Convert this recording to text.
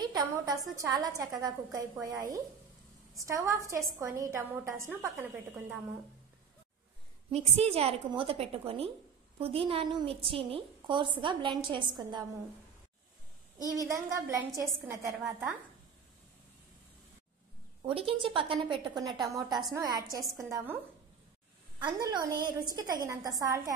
Tomatoes చాలా చక్కగా cook అయిపోయాయి. స్టవ్ ఆఫ్ చేసుకొని టమోటాస్ను పక్కన పెట్టుకుందాము. మిక్సీ జారుకు మూత పెట్టుకొని పుదీనాను మిర్చిని కోర్సుగా బ్లెండ్ చేసుకుందాము. ఈ విధంగా బ్లెండ్ చేసుకున్న తర్వాత ఉడికించి పక్కన పెట్టుకున్న టమోటాస్ను యాడ్ చేసుకుందాము. అందులోనే రుచికి తగినంత సాల్ట్.